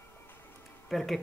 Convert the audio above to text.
Perché.